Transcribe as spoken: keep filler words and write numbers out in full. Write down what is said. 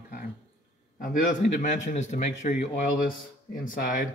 Time. Now the other thing to mention is to make sure you oil this inside.